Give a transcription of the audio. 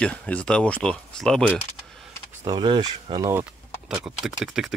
Из-за того, что слабые, вставляешь, она вот так вот тык-тык-тык-тык.